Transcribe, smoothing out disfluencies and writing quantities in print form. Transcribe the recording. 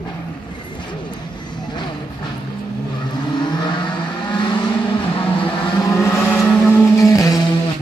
(no speech)